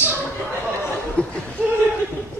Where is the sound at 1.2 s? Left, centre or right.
Left.